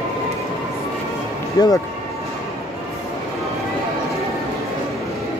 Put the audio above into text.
Gel bak.